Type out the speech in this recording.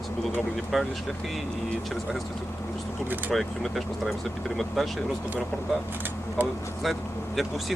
Були зроблені правильні шляхи, і через агентство інфраструктурних проєктів ми теж постараємося підтримати далі розвиток аеропорта. Але, знаєте, як у всіх.